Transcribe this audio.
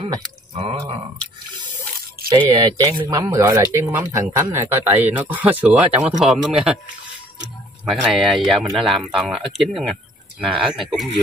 Này. Đó. Cái chén nước mắm gọi là chén nước mắm thần thánh này, coi tại vì nó có sữa trong nó thơm lắm nha. Mà cái này vợ mình nó làm toàn là ớt chín không nha. Mà ớt này cũng vừa.